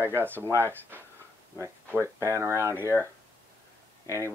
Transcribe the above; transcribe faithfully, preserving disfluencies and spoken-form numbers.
I got some wax. Make a quick pan around here. Any